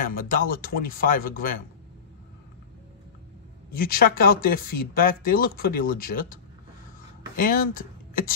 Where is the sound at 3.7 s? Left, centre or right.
Left.